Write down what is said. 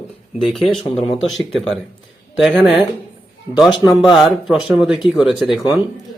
দেখে সুন্দর মতো শিখতে পারে। তো এখানে 10 নম্বর প্রশ্নের মধ্যে কি করেছে দেখুন।